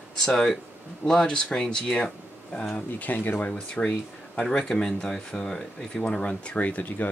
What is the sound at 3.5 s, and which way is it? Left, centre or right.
Speech, centre.